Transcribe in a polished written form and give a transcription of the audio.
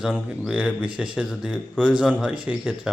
বিশেষে যদি প্রয়োজন হয় সেই ক্ষেত্রে।